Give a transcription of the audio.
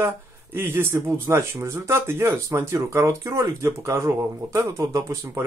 И если будут значимые результаты, я смонтирую короткий ролик, где покажу вам вот этот вот, допустим, полет.